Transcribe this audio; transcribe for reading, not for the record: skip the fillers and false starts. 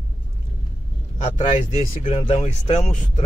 Atrás desse grandão estamos.